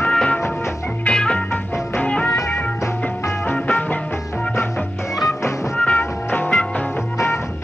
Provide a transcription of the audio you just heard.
(no speech)